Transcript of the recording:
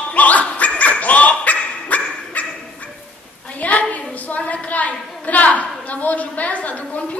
А я вірус на край, крах, наводжу безлад до комп'ютера.